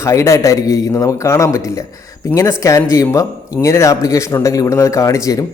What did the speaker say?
ഹൈഡായിട്ടായിരിക്കും ഇരിക്കുന്നത്, നമുക്ക് കാണാൻ പറ്റില്ല. അപ്പം ഇങ്ങനെ സ്കാൻ ചെയ്യുമ്പോൾ ഇങ്ങനെ ഒരു ആപ്ലിക്കേഷൻ ഉണ്ടെങ്കിൽ ഇവിടെ നിന്ന് അത് കാണിച്ചു തരും.